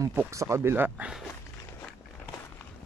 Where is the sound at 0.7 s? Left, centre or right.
Right.